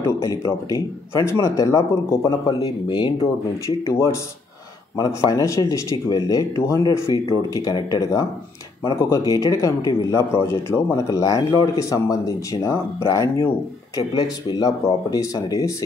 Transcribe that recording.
To Eli property. Friends, మన Tellapur Gopanapally main road నుంచి towards మనకు ఫైనాన్షియల్ డిస్ట్రిక్ట్ వెళ్ళే 200 ఫీట్ రోడ్కి కనెక్టెడ్గా మనకు ఒక gated community villa ప్రాజెక్ట్లో మనకు ల్యాండ్ లార్డ్కి సంబంధించిన brand new triplex villa properties అనేవి.